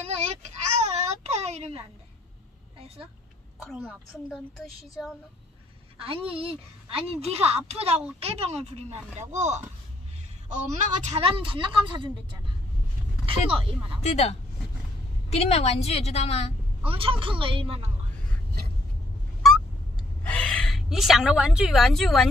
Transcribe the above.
이렇게 아 아파 이러면 안 돼. 알겠어? 그럼 아픈다는 뜻이잖아. 아니, 네가 아프다고 깨병을 부리면 안 되고 엄마가 잘하면 장난감 사준댔잖아. 큰 거 이만한 거. 对的，给你买玩具，知道吗？ 엄청 큰 거 이만한 거. 你想着玩具，玩具，玩。